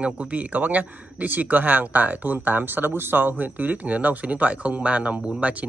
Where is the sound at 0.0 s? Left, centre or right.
Right.